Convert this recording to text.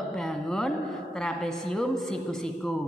Bangun trapesium siku-siku.